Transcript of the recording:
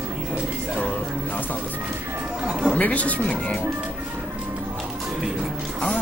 Hello. No, it's not this one. Or maybe it's just from the game. I don't